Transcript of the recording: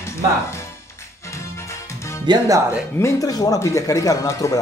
Ma di andare mentre suona quindi a caricare un altro brano.